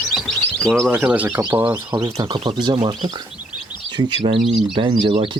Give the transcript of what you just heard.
Bu arada arkadaşlar kapağı hafiften kapatacağım artık. Çünkü bence vakit.